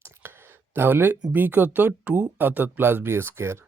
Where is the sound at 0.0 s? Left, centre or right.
Right.